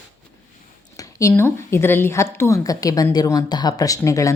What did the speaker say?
ಇನ್ನು ಇದರಲ್ಲಿ 10 ಅಂಕಕ್ಕೆ ಬಂದಿರುವಂತಹ ಪ್ರಶ್ನೆಗಳನ್ನು.